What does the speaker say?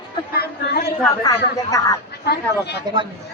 ถ่ายบรรยากาศ